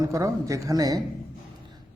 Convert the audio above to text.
করো, যেখানে।